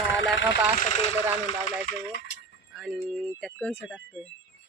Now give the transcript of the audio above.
आला हो का, असं टेलर आणून लावलाय जवळ आणि त्यात कणसं टाकतोय.